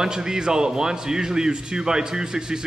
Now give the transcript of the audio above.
Bunch of these all at once. You usually use 2x2 66